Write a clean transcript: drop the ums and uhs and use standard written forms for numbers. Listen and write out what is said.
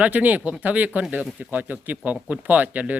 แล้วช่วงนี้ผมทวีคนเดิมสิขอจบคลิปของคุณพ่อเจริญ